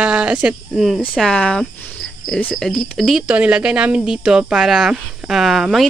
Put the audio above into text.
Dito, nilagay namin dito para.